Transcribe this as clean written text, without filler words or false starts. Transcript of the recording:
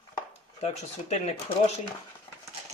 Так що світильник хороший.